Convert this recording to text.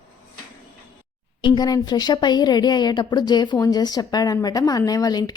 ఇంకా నేను fresh up అయ్యి రెడీ అయ్యేటప్పుడు జే ఫోన్ చేసి చెప్పాడనమాట, మా అన్నయ్య వాళ్ళ ఇంటికి.